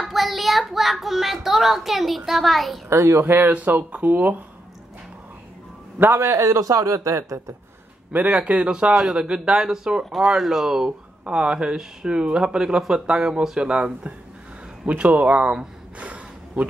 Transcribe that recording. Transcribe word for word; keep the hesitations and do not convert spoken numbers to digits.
Pues Lía puede comer todo lo que estaba ahí. And your hair is so cool. Dame el dinosaurio este, este, este. Miren aquí el dinosaurio, The Good Dinosaur, Arlo. Ah, Jesús. Esa película fue tan emocionante. Mucho, um, mucho.